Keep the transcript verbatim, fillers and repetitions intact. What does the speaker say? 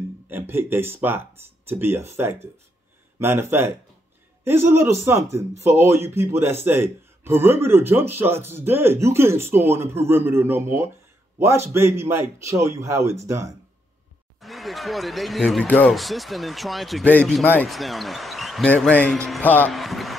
And pick their spots to be effective. Matter of fact, here's a little something for all you people that say, perimeter jump shots is dead. You can't score on the perimeter no more. Watch Baby Mike show you how it's done. Here we go. Baby Mike, mid-range, pop.